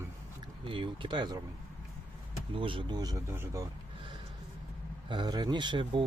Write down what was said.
І у Китаї зроблені. Дуже, дуже, дуже добре. Раніше був.